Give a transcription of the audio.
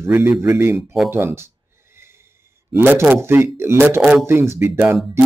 Really, really important. Let all things be done.